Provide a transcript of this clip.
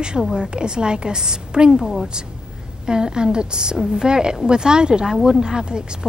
Work is like a springboard, and it's very, without it I wouldn't have the exposure.